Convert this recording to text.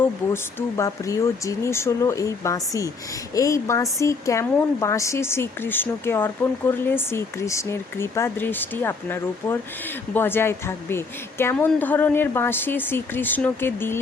বস্তু বা প্রিয় জিনিস হলো এই বাঁশি। এই বাঁশি কেমন বাঁশি শ্রীকৃষ্ণকে অর্পণ করলে শ্রীকৃষ্ণের কৃপা দৃষ্টি আপনার উপর বজায় থাকবে, কেমন ধরনের বাঁশি শ্রীকৃষ্ণকে দিলে।